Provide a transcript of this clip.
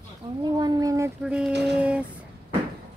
Only 1 minute, please.